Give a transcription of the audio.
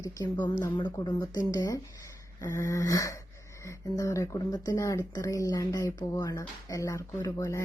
ഇരിക്കുമ്പം നമ്മുടെ കുടുംബത്തിന്റെ എന്താ പറയുക, കുടുംബത്തിന് അടിത്തറ ഇല്ലാണ്ടായി പോവുകയാണ്. എല്ലാവർക്കും ഒരുപോലെ.